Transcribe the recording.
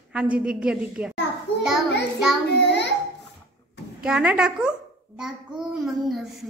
हाँ जी, दिख गया, दिख गया। क्या ना डाकू? डाकू मंगल सिंह।